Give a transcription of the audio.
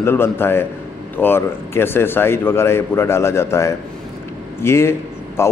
बनता है और कैसे साइज वगैरह ये पूरा डाला जाता है। ये।